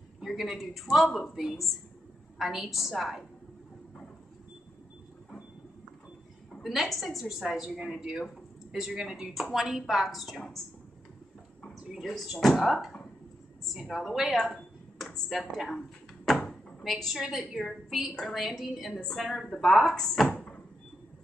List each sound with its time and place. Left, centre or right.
0.2 s speech: centre
6.5 s speech: centre
11.9 s speech: centre
14.3 s a sound: centre
15.2 s speech: centre
16.8 s speech: centre
20.3 s door: left